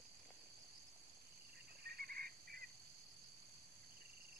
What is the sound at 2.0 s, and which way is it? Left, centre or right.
Fowl, right.